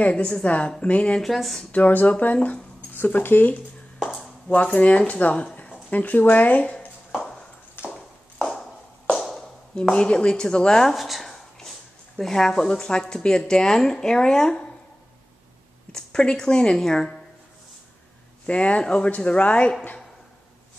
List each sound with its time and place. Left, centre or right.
0.0 s speech: centre
1.2 s speech: centre
1.7 s speech: left
2.3 s a sound: left
3.0 s speech: left; by 5.8 s centre
5.9 s speech: left
8.5 s a sound: centre
9.8 s chopping: left
11.0 s a sound: centre
12.2 s chopping: centre
15.9 s a woman's voice: centre
16.8 s chopping: centre
18.5 s speech: left